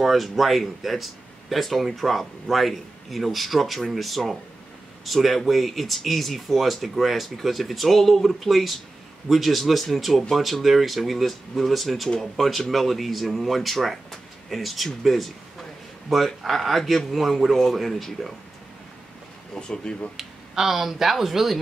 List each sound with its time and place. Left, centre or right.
0.0 s speech: centre
16.1 s speech: centre
19.7 s speech: left
20.2 s speech: centre